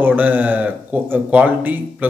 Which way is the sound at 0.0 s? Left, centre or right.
Right.